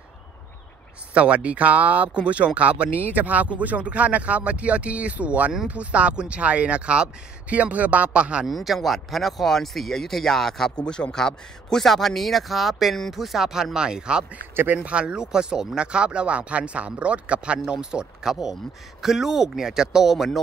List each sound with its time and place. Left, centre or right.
1.1 s speech: centre
8.5 s a man's voice: centre
14.5 s speech: right
14.8 s speech: centre